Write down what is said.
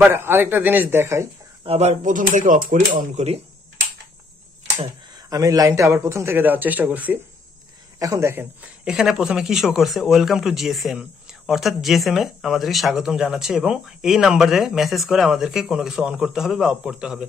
আবার আরেকটা জিনিস দেখাই, আবার প্রথম থেকে অফ করি, অন করি। হ্যাঁ, আমি লাইনটা আবার প্রথম থেকে দেওয়ার চেষ্টা করছি। এখন দেখেন এখানে প্রথমে কি শো করছে, welcome to GSM, অর্থাৎ জিএসএম এ আমাদেরকে স্বাগতম জানাচ্ছে এবং এই নাম্বারে মেসেজ করে আমাদেরকে কোনো কিছু অন করতে হবে বা অফ করতে হবে।